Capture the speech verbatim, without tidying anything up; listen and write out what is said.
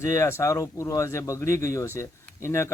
જે આ સારો પૂરો જે બગડી ગયો છે એને.